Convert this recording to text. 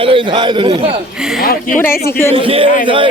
ผู้ใดสิขึ้น